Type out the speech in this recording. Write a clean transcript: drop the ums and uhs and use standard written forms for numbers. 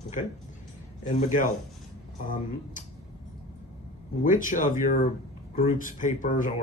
Okay. And Miguel, which of your group's papers